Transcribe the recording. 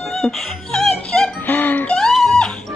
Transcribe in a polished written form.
Ay,